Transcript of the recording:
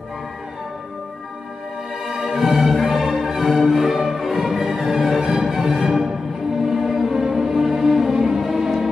(no speech)